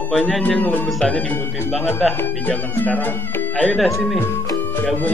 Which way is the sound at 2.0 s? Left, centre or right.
Centre.